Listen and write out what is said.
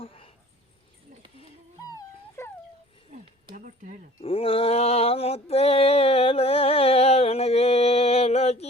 Mutele.